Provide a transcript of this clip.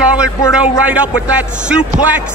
Scarlett Bordeaux right up with that suplex.